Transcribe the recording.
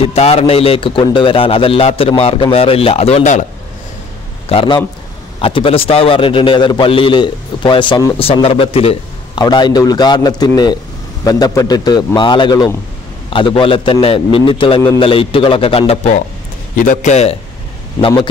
തെറ്റിദ്ധാരണയിലേക്ക് കൊണ്ടുവരാൻ അതല്ലാത്തൊരു മാർഗം വേറെ ഇല്ല. അതുകൊണ്ടാണ്. കാരണം അത്തിപ്പലസ്താവ് പറഞ്ഞിട്ടുണ്ട്, ഏതൊരു പള്ളിയിൽ പോയ സന്ദർഭത്തിൽ അവിടെ അതിന്റെ ഉദ്ഘാടനത്തിന് ബന്ധപ്പെട്ടിട്ട് മാലകളും അതുപോലെ തന്നെ മിന്നിത്തിളങ്ങുന്ന ലൈറ്റുകളൊക്കെ കണ്ടപ്പോൾ ഇതൊക്കെ നമുക്ക്